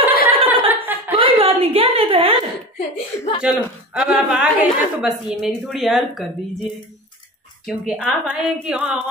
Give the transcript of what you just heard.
कोई बात नहीं, कहने तो है। चलो अब आप आ गए हैं तो बस ये मेरी थोड़ी हेल्प कर दीजिए, क्योंकि आप आए हैं कि।